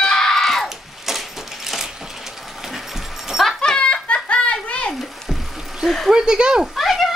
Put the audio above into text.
I win! Where'd they go? I